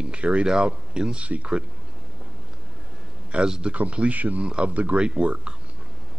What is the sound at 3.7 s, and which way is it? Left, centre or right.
Speech, right.